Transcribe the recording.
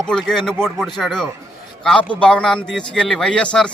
కాపులకి వెన్నుపోటు పొడిచాడు. కాపు భవనాన్ని తీసుకెళ్లి వైఎస్ఆర్.